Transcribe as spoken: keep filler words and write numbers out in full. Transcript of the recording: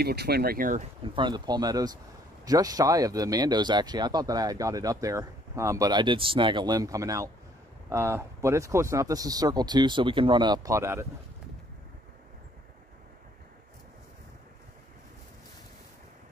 Evil twin right here in front of the Palmettos, just shy of the Mandos actually. I thought that I had got it up there, um, but I did snag a limb coming out. Uh, but it's close enough. This is circle two, so we can run a putt at it.